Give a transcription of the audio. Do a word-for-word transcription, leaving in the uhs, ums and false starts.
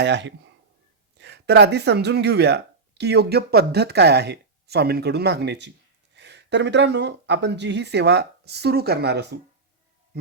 आहे. तर आधी समजून घेऊया की योग्य पद्धत काय आहे स्वामींकडून मागण्याची. तर मित्रांनो, आपण जी ही सेवा सुरू करणार असू.